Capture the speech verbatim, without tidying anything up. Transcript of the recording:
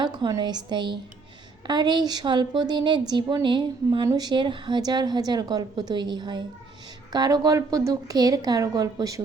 ক্ষণস্থায়ী। আর এই স্বল্প দিনের জীবনে মানুষের হাজার হাজার গল্প তৈরি হয়। কারো গল্প দুঃখের, কারো গল্প সুখের।